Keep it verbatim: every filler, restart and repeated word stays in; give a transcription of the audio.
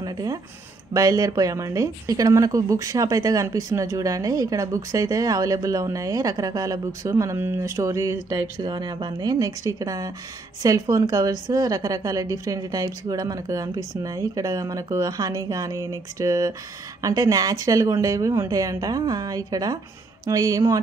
అన్నట్టుగా బయలుదేరిపోయామండి. ఇక్కడ మనకు బుక్ షాప్ అయితే కనిపిస్తున్నది చూడండి. ఇక్కడ బుక్స్ అయితే అవైలబుల్లో ఉన్నాయి, రకరకాల బుక్స్, మనం స్టోరీ టైప్స్ కానీ అవన్నీ. నెక్స్ట్ ఇక్కడ cell phone covers రకరకాల డిఫరెంట్ టైప్స్ కూడా మనకు కనిపిస్తున్నాయి. ఇక్కడ మనకు హనీ కానీ నెక్స్ట్ అంటే న్యాచురల్గా ఉండేవి ఉంటాయంట. ఇక్కడ ఏమో.